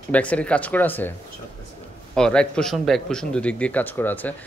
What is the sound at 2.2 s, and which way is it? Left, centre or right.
Speech, centre.